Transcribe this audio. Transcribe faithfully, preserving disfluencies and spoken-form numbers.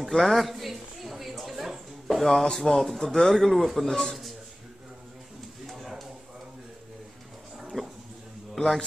Klaar? Ja, als water erdoor gelopen is. Langs.